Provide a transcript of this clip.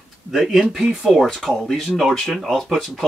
The NP4, it's called. These are Nordstrand. I'll put some